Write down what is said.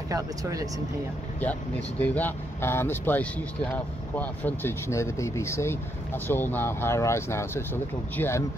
Check out the toilets in here. Yeah, need to do that. And this place used to have quite a frontage near the BBC. That's all now high-rise now, so it's a little gem.